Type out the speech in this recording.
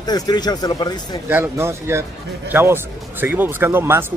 Stretcher, se lo perdiste. Ya, no, sí, ya. Chavos, seguimos buscando más.